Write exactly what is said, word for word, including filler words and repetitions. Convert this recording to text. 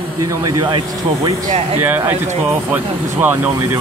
You normally do eight to twelve weeks? Yeah, eight to twelve, what is what I normally do.